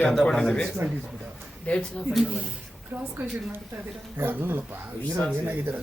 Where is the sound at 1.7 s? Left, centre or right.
Left.